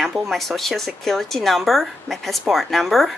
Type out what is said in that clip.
My social security number, my passport number.